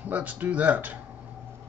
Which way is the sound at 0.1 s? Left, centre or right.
Right.